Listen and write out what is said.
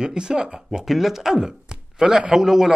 إساءة وقلة أدب، فلا حول ولا.